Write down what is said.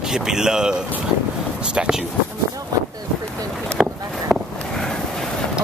Hippie love statue. And we don't like the freaking people in the background.